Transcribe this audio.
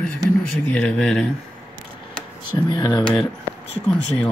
Parece que no se quiere ver, ¿eh? Se mirar a ver si consigo.